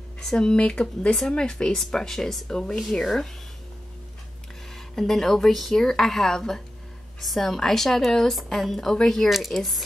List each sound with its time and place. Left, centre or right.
0.2 s speech: centre
4.7 s speech: centre